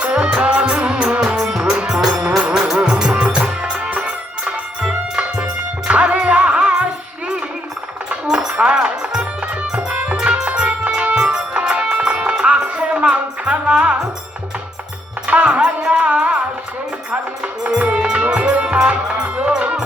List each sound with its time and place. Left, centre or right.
0.0 s music: centre
1.2 s music: centre
8.1 s music: centre
15.3 s music: right